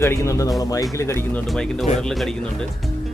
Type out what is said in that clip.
കടിക്കുന്നുണ്ട്, നമ്മളെ മൈക്കിൽ കടിക്കുന്നുണ്ട്, മൈക്കിന്റെ വയറിൽ കടിക്കുന്നുണ്ട്.